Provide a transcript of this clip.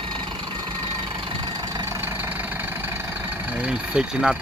É enfeite.